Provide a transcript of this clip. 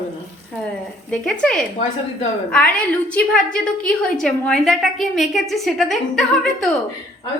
হ্যাঁ, দেখেছেন? পয়সা দিতে হবে না। আরে লুচি ভাজছে তো কি হয়েছে, ময়দাটা কে মেখেছে সেটা দেখতে হবে তো। আমি।